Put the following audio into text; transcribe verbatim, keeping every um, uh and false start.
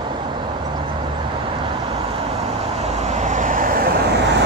(no speech)